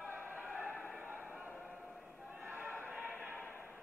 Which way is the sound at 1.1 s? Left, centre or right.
Right.